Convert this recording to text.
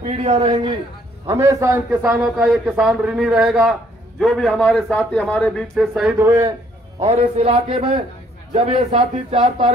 पीढ़ियां रहेंगी, हमेशा इन किसानों का ये किसान ऋणी रहेगा जो भी हमारे साथी हमारे बीच से शहीद हुए। और इस इलाके में जब ये साथी 4 तारीख।